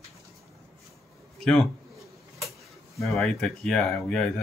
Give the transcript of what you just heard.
क्यों? मैं भाई तकिया है हो गया इधर।